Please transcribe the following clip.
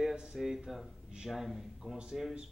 Aceita Jaime como seu